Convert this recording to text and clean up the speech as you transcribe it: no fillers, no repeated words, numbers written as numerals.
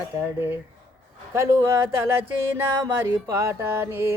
అతడే. కలువ తలచిన మరి పాటని.